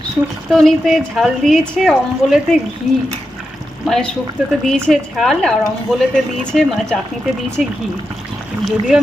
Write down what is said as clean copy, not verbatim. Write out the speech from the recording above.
শুক্তনিতে ঝাল দিয়েছে, অম্বলেতে ঘি। মানে শুক্তোতে দিয়েছে ঝাল আর অম্বলেতে দিয়েছে, মানে চাটনিতে দিয়েছে ঘি। যদিও।